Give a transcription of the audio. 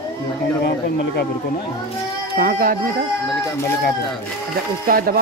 गाँव पर मलिकापुर को ना। कहाँ का आदमी था? मलिकापुर। अच्छा, उसका दवा।